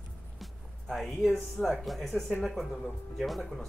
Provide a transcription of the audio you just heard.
Ahí es esa escena cuando lo llevan a conocer.